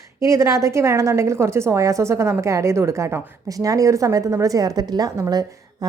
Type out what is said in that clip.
ഇനി ഇതിനകത്തേക്ക് വേണമെന്നുണ്ടെങ്കിൽ കുറച്ച് സോയാ സോസൊക്കെ നമുക്ക് ആഡ് ചെയ്ത് കൊടുക്കാം കേട്ടോ. പക്ഷേ ഞാൻ ഈ ഒരു സമയത്ത് നമ്മൾ ചേർത്തിട്ടില്ല. നമ്മൾ